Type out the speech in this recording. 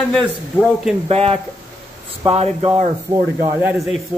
And this broken back spotted gar or Florida gar. That is a